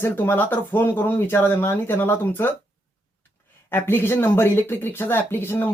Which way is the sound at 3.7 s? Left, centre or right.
Left.